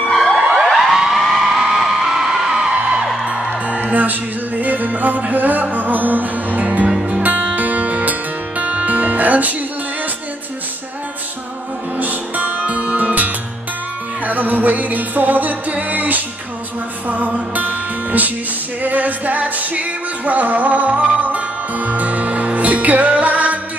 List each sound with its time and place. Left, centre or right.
0.7 s a sound: centre
1.7 s music: centre
3.8 s music: right
12.0 s music: right
17.6 s music: right